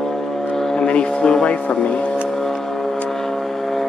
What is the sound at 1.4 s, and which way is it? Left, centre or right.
Speech, left.